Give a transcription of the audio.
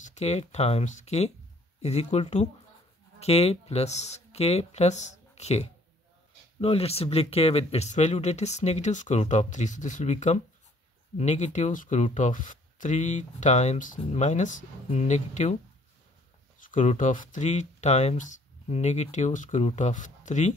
K times k is equal to k plus k plus k. Now let's replace k with its value, that is negative square root of 3. So this will become negative square root of 3 times minus negative square root of 3 times negative square root of 3.